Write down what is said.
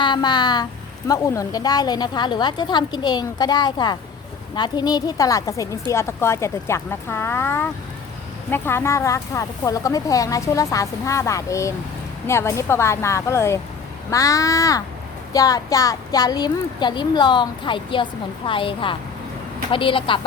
มาอุดหนุนกันได้เลยนะคะ หรือว่าจะทำกินเองก็ได้ค่ะ นะที่นี่ที่ตลาดเกษตรอินทรีย์อตกจตุจักรนะคะ แม่ค้าน่ารักค่ะ ทุกคนแล้วก็ไม่แพงนะชุดละ35 บาทเอง เนี่ยวันนี้ประวานมาก็เลย มา จะลิ้มลองไข่เจียวสมุนไพรค่ะ พอดีเรากลับ